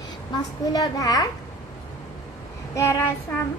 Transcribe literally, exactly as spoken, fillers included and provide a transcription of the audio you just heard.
Muscular back. There are some.